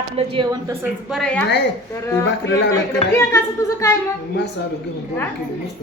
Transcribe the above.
आपलं जेवण तसंच बरं या. तर नाही, ते भाकरी लावल्या करा. प्रियंकाचं तुझं काय मग? मासा आलो घेऊन 2 किलो मस्त.